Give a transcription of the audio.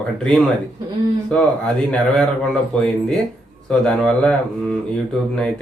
ఒక డ్రీమ్ అది. సో అది నెరవేరకుండా పోయింది. సో దానివల్ల యూట్యూబ్ని అయితే.